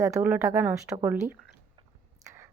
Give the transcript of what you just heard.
এতগুলো টাকা নষ্ট করলি।